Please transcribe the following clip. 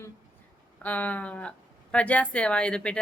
ప్రజాసేవ ఏదో పెట్టారు.